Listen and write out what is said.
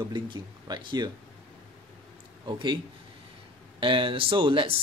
Blinking right here. Okay, and so let's